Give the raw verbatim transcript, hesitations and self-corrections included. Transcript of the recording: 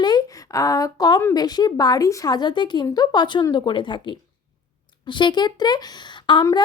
কম বেশি বাড়ি সাজাতে কিন্তু পছন্দ করে থাকি। সেক্ষেত্রে আমরা।